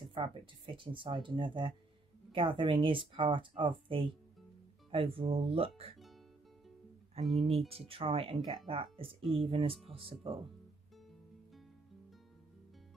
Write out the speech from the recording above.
Of fabric to fit inside another. Gathering is part of the overall look, and you need to try and get that as even as possible.